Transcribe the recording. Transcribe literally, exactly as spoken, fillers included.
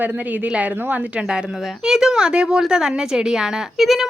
വരുന്ന രീതിയിലായിരുന്നു വന്നിട്ടുണ്ടായിരുന്നത്. ഇതും അതേപോലത്തെ തന്നെ ചെടിയാണ്. ഇതിനും.